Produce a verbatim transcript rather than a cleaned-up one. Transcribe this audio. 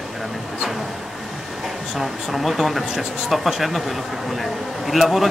Veramente sono, sono, sono molto contento, cioè sto facendo quello che volevo. Il lavoro.